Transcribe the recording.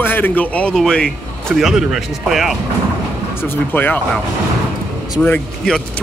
Ahead and go all the way to the other direction. Let's play out. So we play out now. So we're gonna, you know,